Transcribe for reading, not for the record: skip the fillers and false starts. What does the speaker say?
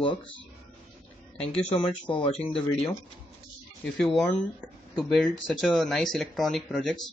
Works. Thank you so much for watching the video. If you want to build such a nice electronic projects,